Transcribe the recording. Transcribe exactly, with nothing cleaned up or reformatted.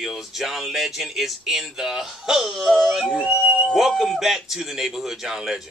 John Legend is in the hood. Yeah. Welcome back to the neighborhood, John Legend.